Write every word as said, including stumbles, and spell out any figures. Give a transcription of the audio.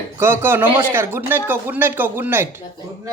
ক ক নমস্কাৰ, গুড নাইট ক, গুড নাইট ক, গুড নাইট।